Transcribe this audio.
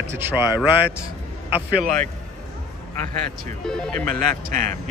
To try, right? I feel like I had to in my lifetime.